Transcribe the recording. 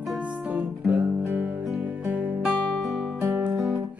Questo pane.